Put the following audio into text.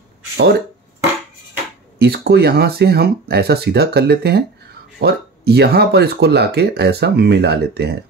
और इसको यहाँ से हम ऐसा सीधा कर लेते हैं और यहाँ पर इसको लाके ऐसा मिला लेते हैं।